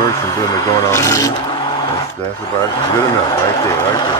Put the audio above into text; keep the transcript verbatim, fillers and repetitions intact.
Some business going on here. That's, that's about good enough right there, right there.